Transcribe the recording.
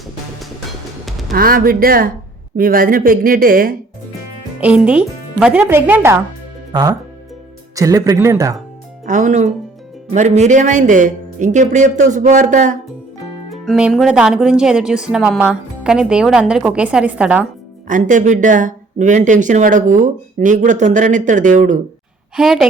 ఆ బిడ్డ, మీ వదిన ప్రెగ్నెంటే. ఏంది, వదిన ప్రెగ్నెంటా? ఆ? చెల్లె ప్రెగ్నెంటా? అవును. మరి మీరేమైందే, ఇంకెప్పుడు చెప్తావు శుభవార్త? మేము కూడా దాని గురించి ఎదురు చూస్తున్నామమ్మా, కానీ దేవుడు అందరికి ఒకేసారి ఇస్తాడా? అంతే బిడ్డ, నువ్వేం టెన్షన్ పడకు, నీకు కూడా తొందరనిస్తాడు దేవుడు. హే.